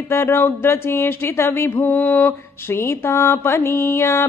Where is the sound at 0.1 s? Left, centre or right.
Left.